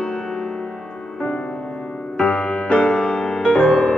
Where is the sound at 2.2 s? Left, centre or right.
Left.